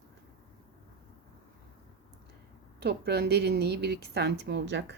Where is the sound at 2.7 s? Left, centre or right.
Right.